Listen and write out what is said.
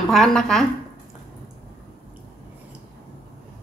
พันนะคะ